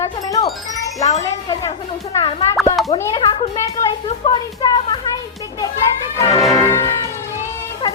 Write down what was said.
แล้วใช่ไหมลูก เราเล่นกันอย่างสนุกสนานมากเลย วันนี้นะคะ คุณแม่ก็เลยซื้อเฟอร์นิเจอร์มาให้เด็กๆเล่นด้วยกันนี่ค่ะ